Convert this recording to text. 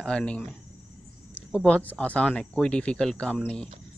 Earning में। वो बहुत आसान है, कोई डिफ़िकल्ट काम नहीं है।